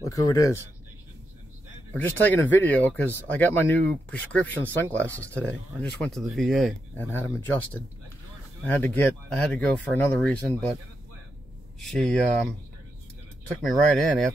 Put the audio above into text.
Look who it is. I'm just taking a video because I got my new prescription sunglasses today. I just went to the VA and had them adjusted. I had to go for another reason, but she took me right in.